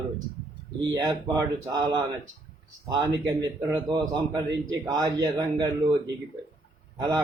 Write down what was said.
ఈ ఏర్పాటు చాలా నచ్చి స్థానిక మిత్రులతో సంప్రదించి కార్యరంగంలో దిగిపోయి అలా.